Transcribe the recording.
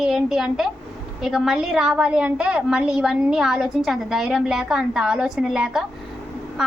ఏంటి అంటే ఇక మళ్ళీ రావాలి అంటే మళ్ళీ ఇవన్నీ ఆలోచించి అంత ధైర్యం లేక, అంత ఆలోచన లేక.